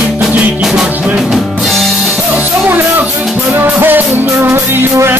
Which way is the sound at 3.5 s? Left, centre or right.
Right.